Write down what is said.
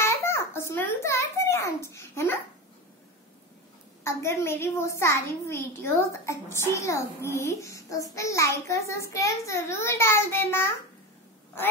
आया था, उसमें भी तो आया था रियांश, है ना। अगर मेरी वो सारी वीडियोस अच्छी लगी तो उस पर लाइक और सब्सक्राइब जरूर डाल देना।